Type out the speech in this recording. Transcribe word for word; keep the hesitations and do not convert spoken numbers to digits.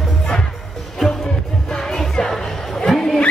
ยกมือขึ้นไปจับ